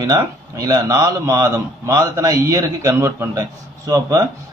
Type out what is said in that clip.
அப்படின்னா இல்லை 4 மாதம், மாதத்தை நான் இயருக்கு கன்வெர்ட் பண்ணுறேன். ஸோ அப்போ